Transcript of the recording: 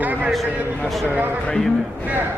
Нашої країни.